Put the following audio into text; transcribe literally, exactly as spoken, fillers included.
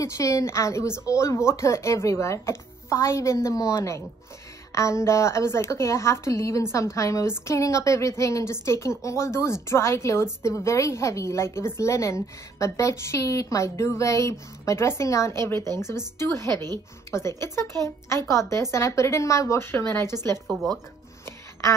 Kitchen, and it was all water everywhere at five in the morning. And uh, I was like, okay, I have to leave in some time. I was cleaning up everything and just taking all those dry clothes. They were very heavy, like it was linen, my bed sheet, my duvet, my dressing gown, everything. So it was too heavy. I was like, it's okay, I got this. And I put it in my washroom and I just left for work.